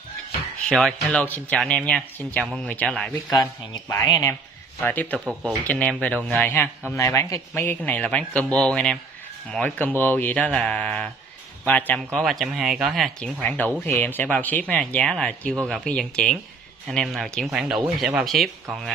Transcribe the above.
Rồi, hello, xin chào anh em nha. Xin chào mọi người trở lại với kênh Hàng Nhật Bãi anh em. Rồi tiếp tục phục vụ cho anh em về đồ nghề ha. Hôm nay bán mấy cái này là bán combo anh em. Mỗi combo gì đó là 300 có, 320 có ha. Chuyển khoản đủ thì em sẽ bao ship ha. Giá là chưa bao gồm phí vận chuyển. Anh em nào chuyển khoản đủ em sẽ bao ship. Còn.